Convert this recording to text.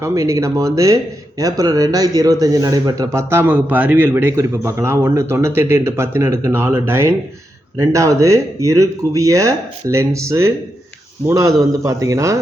இன்றைக்கி நம்ம வந்து ஏப்ரல் 2025 நடைபெற்ற 10ஆம் வகுப்பு அறிவியல் விடைக்குறிப்பு பார்க்கலாம். ஒன்று 98 × 10⁴ டைன், ரெண்டாவது இரு குவிய லென்ஸு, மூணாவது வந்து பார்த்திங்கன்னா.